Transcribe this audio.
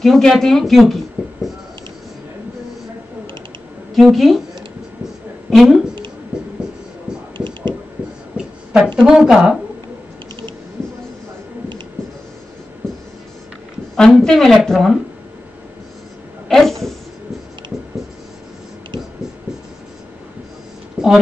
क्यों कहते हैं? क्योंकि इन तत्वों का अंतिम इलेक्ट्रॉन s।